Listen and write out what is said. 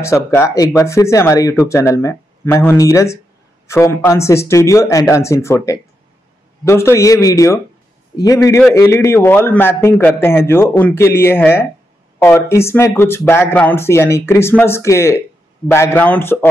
सबका एक बार फिर से हमारे YouTube channel में। मैं हूं Neeraj from Ansh studio and Ansh Infotech. दोस्तों ये video LED wall mapping करते हैं जो उनके लिए है, और इसमें कुछ बैकग्राउंड्स यानी क्रिसमस के बैकग्राउंड्स।